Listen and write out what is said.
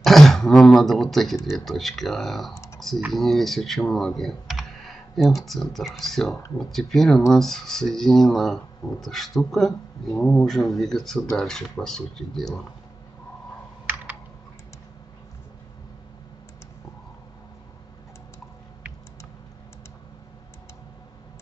Нам надо вот эти две точки, а соединились очень многие. М в центр. Все. Вот теперь у нас соединена эта штука, и мы можем двигаться дальше, по сути дела.